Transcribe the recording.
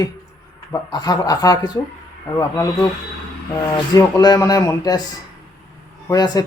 আশা ৰাখিছোঁ। আৰু আপোনালোকেও যিসকলে মানে মনিটাইজ হৈ আছে।